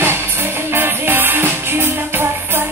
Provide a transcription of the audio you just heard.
Maître de nos véhicules, trois fois.